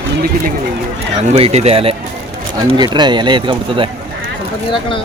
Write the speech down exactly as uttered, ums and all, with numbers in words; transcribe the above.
ಹಂಗೂ ಇಟ್ಟಿದೆ ಎಲೆ, ಹಂಗಿಟ್ರೆ ಎಲೆ ಎತ್ಕೊಬಿಡ್ತದೆ. ಸ್ವಲ್ಪ ನೀರು ಹಾಕೋಣ.